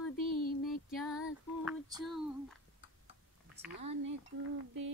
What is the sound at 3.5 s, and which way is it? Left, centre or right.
Speech, right.